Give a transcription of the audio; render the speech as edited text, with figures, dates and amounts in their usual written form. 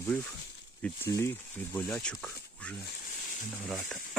Бив від тлі, від болячок уже виноград.